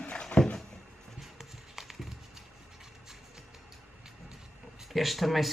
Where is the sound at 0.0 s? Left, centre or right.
Left.